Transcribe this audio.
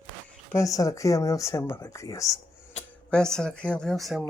Ben sana kıyamıyorum, sen bana kıyıyorsun. Ben sana kıyamıyorum, sen